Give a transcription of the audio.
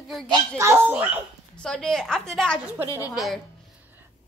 Gives it the sweet. So then after that, I just put it in there.